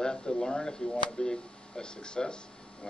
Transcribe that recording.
Have to learn if you want to be a success. You